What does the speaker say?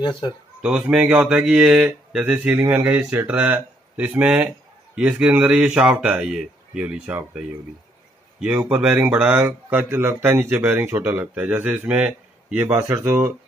Yes sir. तो उसमें क्या होता है कि ये जैसे सीलिंग फैन का ये स्टेटर है, तो इसमें ये इसके अंदर ये शाफ्ट है, ये वाली शाफ्ट है, ये वाली, ये ऊपर बैरिंग बड़ा का लगता है, नीचे बैरिंग छोटा लगता है। जैसे इसमें ये 6200।